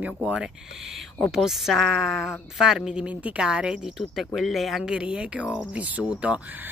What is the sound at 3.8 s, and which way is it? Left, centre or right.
Speech, centre.